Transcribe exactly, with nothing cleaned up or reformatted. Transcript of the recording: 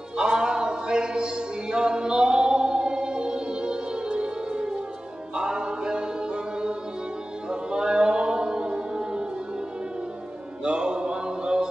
I'll face the unknown. I'll build a world of my own. No one knows.